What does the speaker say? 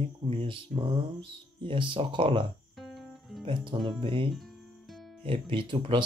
Com minhas mãos e é só colar, apertando bem. Repito o processo.